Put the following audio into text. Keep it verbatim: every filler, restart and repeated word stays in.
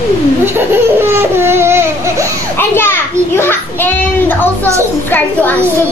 And yeah, you have and also subscribe to us.